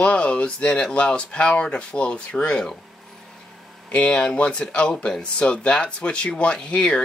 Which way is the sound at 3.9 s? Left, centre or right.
Left.